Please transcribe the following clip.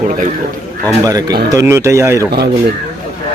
കൊടുക്കാം. 9.5-ക്ക് 95,000. ആ, കൊണ്ട്.